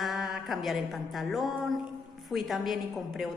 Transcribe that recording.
A cambiar el pantalón, fui también y compré.